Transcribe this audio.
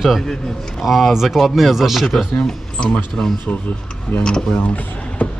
Что? А закладные защиты? Подушка sini ham almashtiramiz hozir, yangi qo'yamiz.